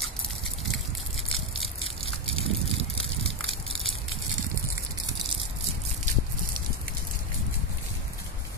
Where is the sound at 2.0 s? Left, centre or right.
Left.